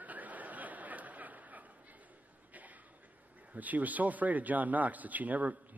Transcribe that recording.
But she was so afraid of John Knox that he never